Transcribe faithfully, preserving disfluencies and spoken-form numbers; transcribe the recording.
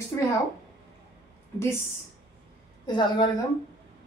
Next we have this this algorithm.